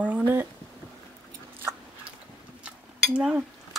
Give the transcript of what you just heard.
On it. No.